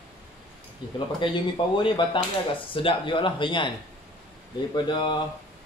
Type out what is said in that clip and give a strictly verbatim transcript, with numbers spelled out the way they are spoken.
Okey, kalau pakai Yumi Power ni batang dia agak sedap juga lah, ringan. Daripada